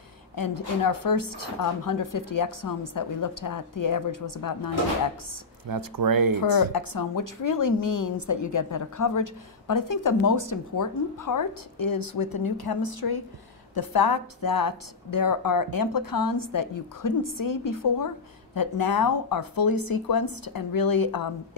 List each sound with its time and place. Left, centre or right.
0.4 s a woman's voice: left
5.7 s speech: right
6.5 s a woman's voice: left